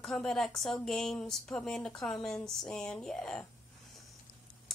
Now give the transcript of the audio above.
Kombat XL games, put me in the comments, and yeah.